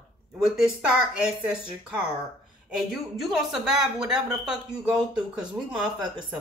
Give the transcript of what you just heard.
With this star ancestor card. And you gonna survive whatever the fuck you go through, because we motherfuckers.